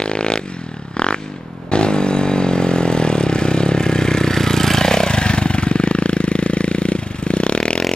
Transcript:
(no speech)